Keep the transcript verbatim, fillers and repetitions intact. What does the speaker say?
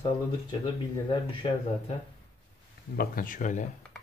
Salladıkça da bilyeler düşer zaten. Bakın şöyle.